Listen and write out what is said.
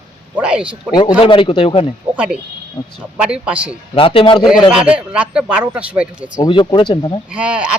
ওরা এসব করে। ওদের বাড়ি কোথায়? ওখানে? ওখানে। আচ্ছা। বাড়ির পাশেই। রাতে মারধর করে আপনাদের? রাত্রে 12টার সময় ঢুকেছে। অভিযোগ করেছেন থানায়? হ্যাঁ।